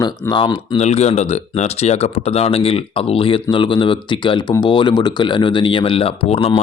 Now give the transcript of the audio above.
നാം നൽകേണ്ടത്. നേർച്ചയാക്കപ്പെട്ടതാണെങ്കിൽ അത് ഉളുഹിയ്യത്ത് നൽകുന്ന വ്യക്തിക്ക് അല്പം പോലും എടുക്കൽ അനുവദനീയമല്ല. പൂർണ്ണമായി.